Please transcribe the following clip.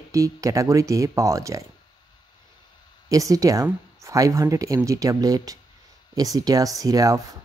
একটি ক্যাটাগরিতে পাওয়া যায়। Aceta 500 mg tablet, Aceta syrup.